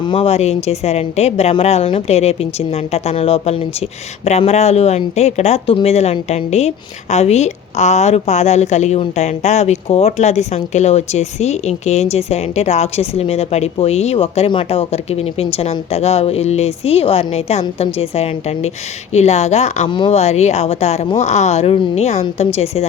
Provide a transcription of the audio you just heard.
అమ్మవారు ఏం చేశారంటే భ్రమరాలను ప్రేరేపించిందంట తన లోపల నుంచి. భ్రమరాలు అంటే ఇక్కడ తుమ్మెదలు అంటండి. అవి 6 పాదాలు కలిగి ఉంటాయంట. అవి కోట్లాది సంఖ్యలో వచ్చేసి ఇంకేం చేశాయంటే రాక్షసుల మీద పడిపోయి ఒకరి మాట ఒకరికి వినిపించనంతగా వెళ్ళేసి వారిని అయితే అంతం చేశాయంటండి. ఇలాగా అమ్మవారి అవతారము ఆ అరుణ్ణి అంతం చేసేది.